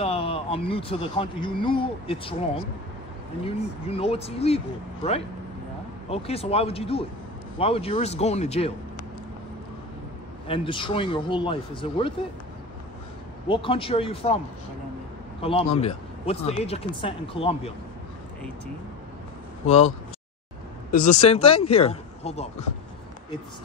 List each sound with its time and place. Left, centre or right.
0.0 s speech: centre
6.0 s speech: centre
10.5 s speech: centre
13.5 s speech: centre
15.4 s speech: centre
20.9 s speech: left